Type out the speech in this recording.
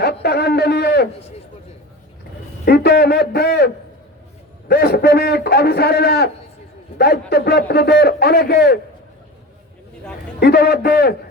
হত্যাকাণ্ড নিয়ে ইতোমধ্যে দেশপ্রেমিক অফিসারেরা, দায়িত্বপ্রাপ্তদের অনেকে ইতোমধ্যে।